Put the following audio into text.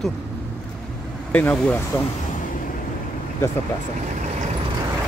A inauguração dessa praça.